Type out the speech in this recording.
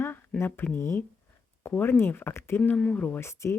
На пні, корні в активному рості.